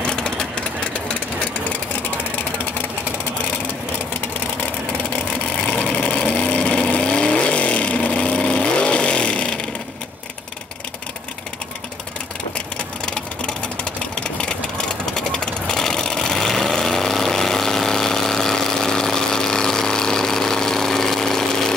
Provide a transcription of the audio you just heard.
(no speech)